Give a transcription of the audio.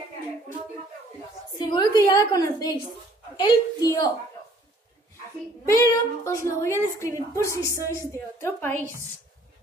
Seguro que ya la conocéis, el tió. Pero os lo voy a describir por si sois de otro país.